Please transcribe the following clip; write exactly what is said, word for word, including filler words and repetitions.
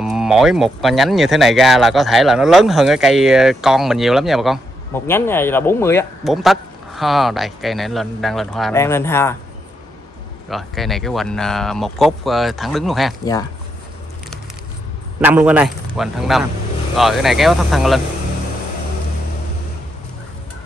Mỗi một nhánh như thế này ra là có thể là nó lớn hơn cái cây con mình nhiều lắm nha bà con. Một nhánh này là bốn mươi á. bốn tấc. Ha, đây cây này lên đang lên hoa. Đang lên hoa. Rồi cây này cái hoành một cốt thẳng đứng luôn ha. Dạ. Năm luôn anh này. Hoành thân năm. Rồi cái này kéo thấp thân lên.